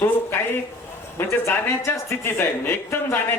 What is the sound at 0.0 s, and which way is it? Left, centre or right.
Speech, left.